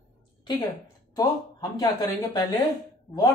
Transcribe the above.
ठीक है, तो हम क्या करेंगे, पहले व्हाट